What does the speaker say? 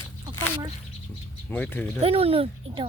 เอากล้องมา มือถือด้วย เฮ้ยนู่นนู่นอีกดอก